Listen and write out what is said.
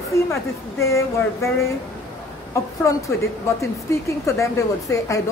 Seemed as if they were very upfront with it, but in speaking to them, they would say, I